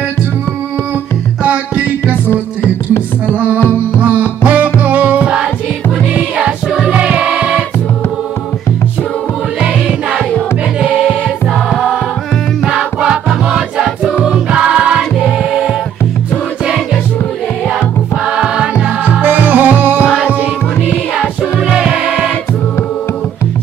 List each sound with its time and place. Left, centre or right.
2.2 s music: left
3.3 s music: right; by 7.6 s centre
9.6 s music: centre
12.6 s music: centre
14.1 s choir: centre
17.7 s music: centre
19.2 s music: right
21.6 s music: centre